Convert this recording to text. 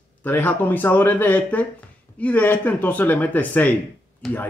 Tres atomizadores de este y de este entonces le mete 6. Y ahí.